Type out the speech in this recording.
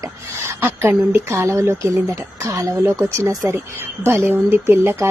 అక్కడి నుండి కాలువలోకి వెళ్ళిందట. కాలువలోకి వచ్చినా సరే భలే ఉంది పిల్ల.